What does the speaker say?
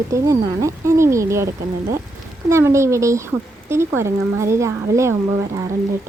നിന്നാണ് ഞാൻ ഈ വീഡിയോ എടുക്കുന്നത്. അപ്പോൾ നമ്മുടെ ഇവിടെ ഒത്തിരി കുരങ്ങന്മാർ രാവിലെ ആകുമ്പോൾ വരാറുണ്ട് കേട്ടോ.